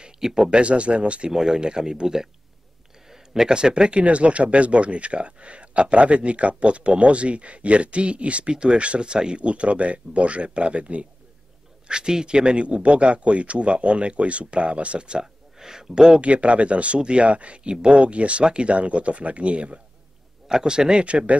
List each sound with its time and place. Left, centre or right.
0.5 s speech: right
1.3 s speech: right
3.1 s a sound: centre
3.5 s speech: right
4.0 s speech: right
9.1 s speech: right
9.4 s speech: right
11.9 s speech: right
15.6 s speech: centre
16.2 s speech: right
20.6 s speech: right
21.0 s speech: right